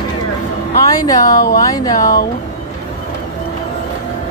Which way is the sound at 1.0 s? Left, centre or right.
Centre.